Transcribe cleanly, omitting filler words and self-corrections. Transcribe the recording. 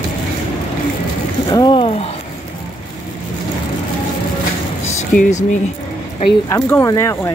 Oh. Excuse me. Are you? I'm going that way.